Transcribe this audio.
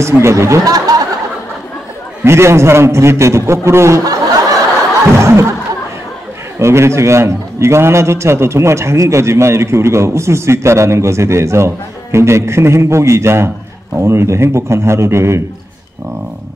그죠? 위대한 사랑 부를 때도 거꾸로 그렇지만 이거 하나조차도 정말 작은 거지만 이렇게 우리가 웃을 수 있다라는 것에 대해서 굉장히 큰 행복이자 오늘도 행복한 하루를.